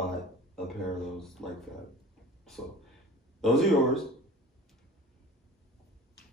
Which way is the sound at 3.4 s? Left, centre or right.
Centre.